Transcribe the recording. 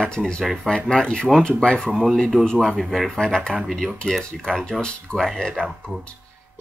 That thing is verified. Now, if you want to buy from only those who have a verified account with the OKX, you can just go ahead and put.